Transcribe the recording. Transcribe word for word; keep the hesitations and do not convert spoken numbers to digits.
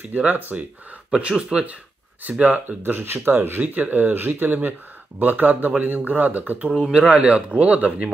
Федерации почувствовать себя, даже читаю, житель, э, жителями блокадного Ленинграда, которые умирали от голода, внимание,